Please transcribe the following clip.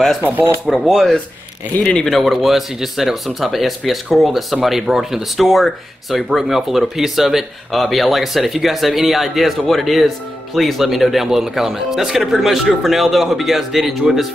I asked my boss what it was, and he didn't even know what it was. He just said it was some type of SPS coral that somebody had brought into the store, so he broke me off a little piece of it. But yeah, like I said, if you guys have any ideas to what it is, please let me know down below in the comments. That's going to pretty much do it for now, though. I hope you guys did enjoy this